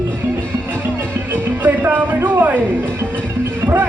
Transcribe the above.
ติดตามไปด้วย พระ